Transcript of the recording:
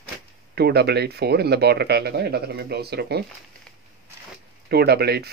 2884. இந்த பார்டர் கலரில் தான் எல்லாத்துலேயுமே ப்ளவுஸ் இருக்கும். 2884.